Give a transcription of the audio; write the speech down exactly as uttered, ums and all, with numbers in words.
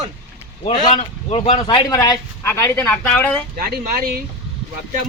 ઓળખવાનો ઓળખવાનો સાઈડમાં રાખ. આ ગાડી તને હાંકતા આવડે છે? ગાડી મારી. હપ્તા.